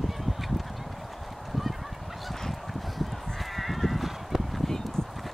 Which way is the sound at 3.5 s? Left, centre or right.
Centre.